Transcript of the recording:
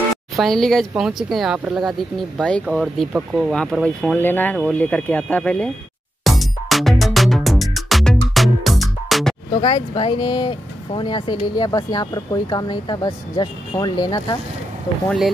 Finally guys पहुंच चुके हैं, यहाँ पर लगा दी अपनी बाइक और दीपक को वहाँ पर वही फ़ोन लेना है, वो लेकर के आता है पहले। तो गाइज भाई ने फ़ोन यहाँ से ले लिया, बस यहाँ पर कोई काम नहीं था, बस जस्ट फ़ोन लेना था तो फ़ोन ले।